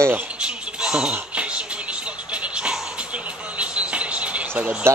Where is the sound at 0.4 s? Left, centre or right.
Centre.